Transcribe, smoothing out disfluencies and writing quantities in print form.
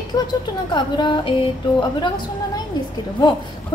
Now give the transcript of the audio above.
今日はちょっとなんか油がそんなないんですけども、こ